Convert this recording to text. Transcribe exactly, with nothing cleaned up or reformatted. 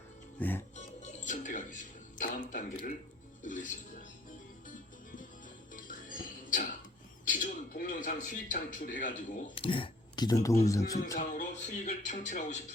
네. 선택하겠습니다. 다음 단계를 누르겠습니다. 자, 기존 동영상 수익 창출 해가지고 네. 기존 동영상 수익. 동영상으로 수익을 창출하고 싶.